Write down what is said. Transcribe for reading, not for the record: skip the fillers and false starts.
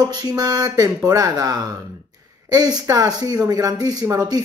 Próxima temporada. Esta ha sido mi grandísima noticia.